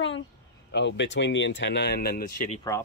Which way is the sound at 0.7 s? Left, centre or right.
Left.